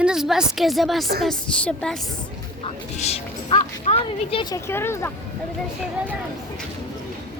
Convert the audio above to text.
Bas gaza bas bas işte bas. Abi video çekiyoruz da. Bize bir şey söyler misin?